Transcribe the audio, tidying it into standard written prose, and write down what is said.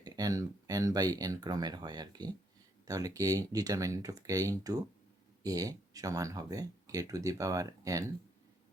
N by N ক্রমের হয় আর কি, তাহলে k determinant of k into A সমান হবে k to the power n।